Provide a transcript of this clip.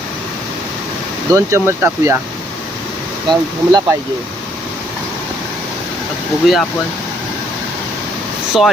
2 चम्मच टाकूया, कारण थांबला पाहिजे. तर बघूया आपण. सॉल्ट.